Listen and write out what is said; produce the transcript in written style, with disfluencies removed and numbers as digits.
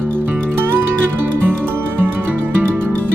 (no speech)